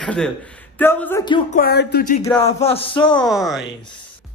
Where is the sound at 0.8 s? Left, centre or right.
Centre.